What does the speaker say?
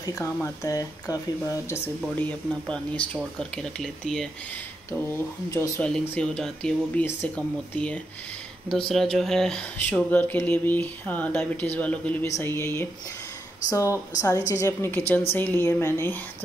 काफ़ी काम आता है। काफ़ी बार जैसे बॉडी अपना पानी स्टोर करके रख लेती है तो जो स्वेलिंग सी हो जाती है वो भी इससे कम होती है। दूसरा जो है शुगर के लिए भी, डायबिटीज़ वालों के लिए भी सही है ये। सारी चीज़ें अपनी किचन से ही लिए मैंने।